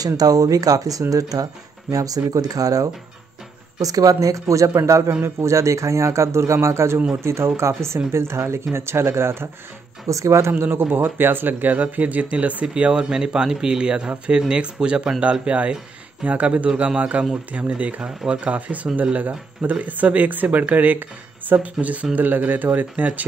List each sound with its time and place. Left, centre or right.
0.0 s speech: right
10.0 s speech: right
10.5 s speech: right